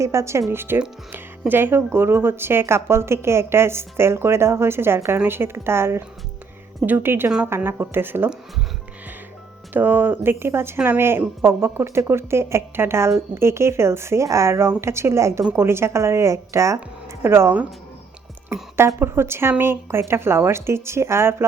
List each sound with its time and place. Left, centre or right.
0.0 s speech: right
9.7 s speech: right
18.9 s speech: right